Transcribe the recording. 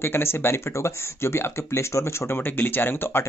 करने से बेनिफिट होगा, जो भी आपके प्ले स्टोर में छोटे मोटे ग्लिच आ रहे होंगे तो।